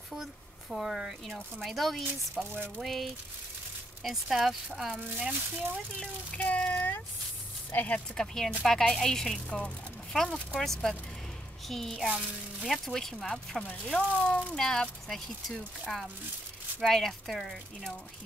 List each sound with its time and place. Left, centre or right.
0.1 s speech: centre
2.5 s a sound: right
2.8 s speech: centre
6.3 s speech: centre
8.2 s speech: centre